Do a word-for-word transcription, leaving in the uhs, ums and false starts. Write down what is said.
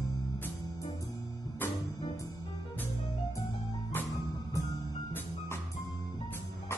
(no speech)